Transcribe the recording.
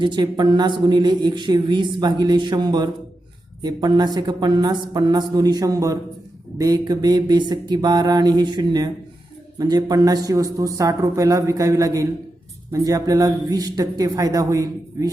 म्हणजे 50 गुणिले 120 भागिले 100. हे 50 एक 50, 50 दोन्ही 100, बे एक बे, बेसक्की 12 आणि हे शून्य. म्हणजे 50ची वस्तू 60 रुपयाला विकावी लागेल. म्हणजे आपल्याला 20% फायदा होईल. 20.